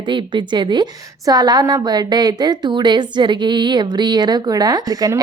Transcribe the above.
అయితే ఇప్పించేది. సో అలా నా బర్త్డే అయితే 2 డేస్ జరిగాయి ఎవ్రీ ఇయర్ కూడా. అందుకని.